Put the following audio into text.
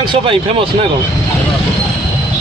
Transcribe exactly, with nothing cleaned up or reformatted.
ମାଂସ ପାଇଁ ଫେମସ୍ ନା କ'ଣ?